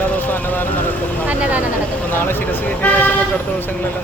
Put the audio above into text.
ദിവസവും അന്നദാനം നടക്കുന്നു. അന്നദാനം നടക്കുന്നു. നാളെ ശിരസ് കയറ്റിയ ശേഷം തൊട്ടടുത്ത ദിവസങ്ങളെല്ലാം.